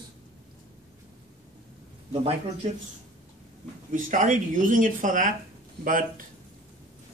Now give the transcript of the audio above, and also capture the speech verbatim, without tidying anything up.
The microchips. We started using it for that, but.